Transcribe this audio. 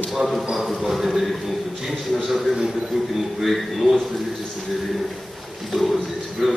4, 4 va deveni punctul 5, în așa fel încât ultimul proiect 19 să devină 20. Vreau